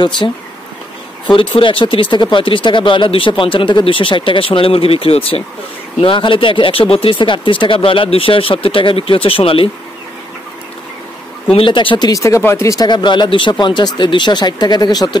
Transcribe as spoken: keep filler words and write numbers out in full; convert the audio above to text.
হচ্ছে। ফরিদপুরে একশো তিরিশ থেকে পঁয়ত্রিশ টাকা ব্রয়লার, দুশো পঞ্চান্ন থেকে দুশো ষাট টাকা সোনালী মুরগি বিক্রি হচ্ছে। নোয়াখালীতে একশো বত্রিশ থেকে আটত্রিশ টাকা ব্রয়লার, দুশো সত্তর টাকা বিক্রি হচ্ছে সোনালী। কুমিল্লাতে একশো তিরিশ থেকে পঁয়ত্রিশ টাকা ব্রয়লার, দুশো পঞ্চাশ দুশো ষাট টাকা থেকে সত্তর।